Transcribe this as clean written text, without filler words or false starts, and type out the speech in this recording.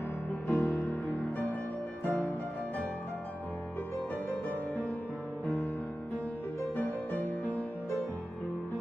(no speech)